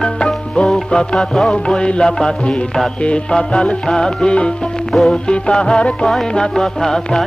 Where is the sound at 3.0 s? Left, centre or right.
Left.